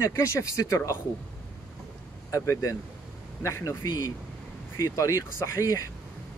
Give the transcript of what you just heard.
كشف ستر أخوه. أبدا، نحن في طريق صحيح.